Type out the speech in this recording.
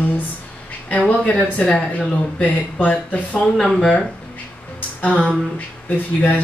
And we'll get into that in a little bit. But the phone number, if you guys